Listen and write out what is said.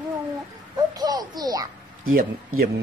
ก็แค่เหยียบ เหยียบเหยียบ